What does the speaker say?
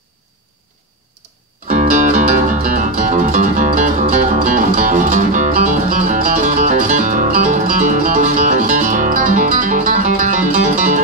(no speech)